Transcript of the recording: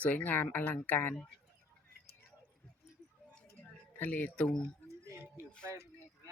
สวยงามอลังการ ทะเลตุง